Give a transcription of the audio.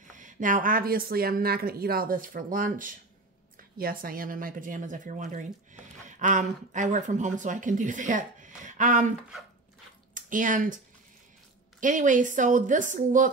Now, obviously, I'm not going to eat all this for lunch. Yes, I am in my pajamas, if you're wondering. I work from home, so I can do that. And anyway, so this